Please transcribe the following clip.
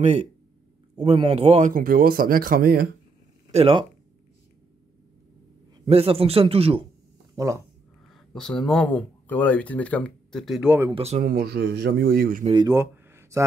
Mais au même endroit, hein, qu'on peut voir, ça a bien cramé. Hein. Et là. Mais ça fonctionne toujours. Voilà. Personnellement, bon. Après voilà, éviter de mettre quand même peut-être les doigts. Mais bon, personnellement, moi, j'ai jamais eu, je mets les doigts.